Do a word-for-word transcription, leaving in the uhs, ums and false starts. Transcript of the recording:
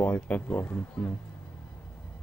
Five, five, five,